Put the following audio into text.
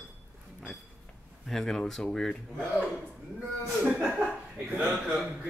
My hand's going to look so weird. No, no.